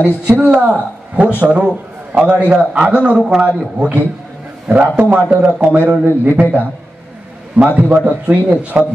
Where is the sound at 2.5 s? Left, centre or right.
Centre.